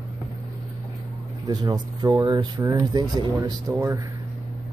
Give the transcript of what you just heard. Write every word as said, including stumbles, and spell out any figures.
Additional drawers for things that you want to store.